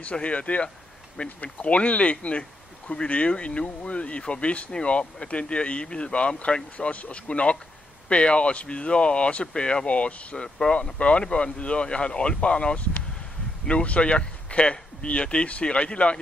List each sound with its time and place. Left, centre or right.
0.0 s speech: left